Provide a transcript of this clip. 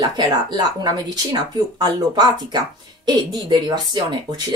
Che era una medicina più allopatica e di derivazione occidentale.